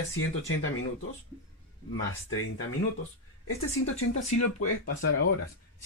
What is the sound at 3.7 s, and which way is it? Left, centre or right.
Speech, left.